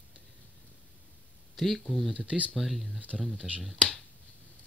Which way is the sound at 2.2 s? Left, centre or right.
Right.